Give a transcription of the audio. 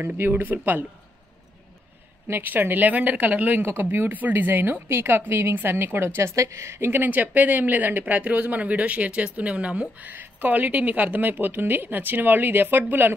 Beautiful పళ్ళు. Next అండి, lavender కలర్లో ఇంకొక beautiful design, peacock వీవింగ్స్ అన్నీ కూడా వచ్చేస్తాయి. ఇంకా నేను చెప్పేది ఏం లేదండి, ప్రతిరోజు మనం వీడియో షేర్ చేస్తూనే ఉన్నాము. క్వాలిటీ మీకు అర్థమైపోతుంది. నచ్చిన వాళ్ళు ఇది ఎఫర్డబుల్.